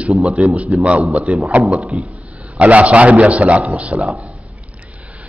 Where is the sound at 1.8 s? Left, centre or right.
Centre.